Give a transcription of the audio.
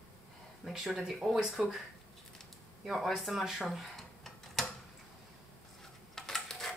Make sure that you always cook your oyster mushroom.